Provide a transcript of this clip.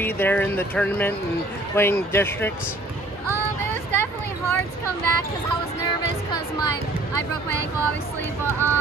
There in the tournament and playing districts? It was definitely hard to come back because I was nervous because I broke my ankle, obviously, but.